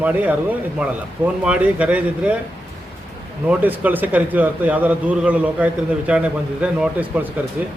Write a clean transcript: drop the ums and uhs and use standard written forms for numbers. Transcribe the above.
ಮಾಡಿ ಯಾರಿಗೂ ಇದು ಮಾಡಲ್ಲ. ಫೋನ್ ಮಾಡಿ ಕರೆಯದಿದ್ದರೆ ನೋಟಿಸ್ ಕಳಿಸಿ ಕರಿತೀವಿ ಹೊರತು, ಯಾವ್ದಾರ ದೂರುಗಳು ಲೋಕಾಯುಕ್ತರಿಂದ ವಿಚಾರಣೆ ಬಂದಿದ್ದರೆ ನೋಟಿಸ್ ಕಳಿಸಿ ಕರಿತೀವಿ.